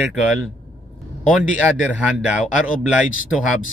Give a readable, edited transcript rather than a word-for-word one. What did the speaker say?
Circle, on the other hand daw, are obliged to have